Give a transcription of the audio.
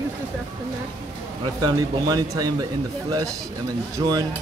All right, family, Bomani Tyehimba in the flesh. I'm enjoying.